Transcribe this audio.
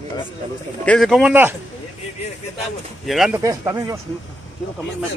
¿Qué dice? ¿Cómo anda? Bien, bien, bien, ¿qué tal? ¿Llegando qué? También yo quiero cambiarme.